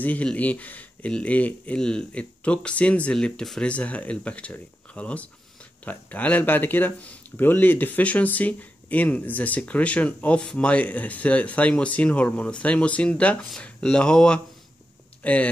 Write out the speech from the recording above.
الايه ال toxins اللي بتفرزها البكتيريا. خلاص. طيب تعالى بعد كده بيقول لي deficiency in the secretion of my thymosin hormone. ال thymosin ده اللي هو.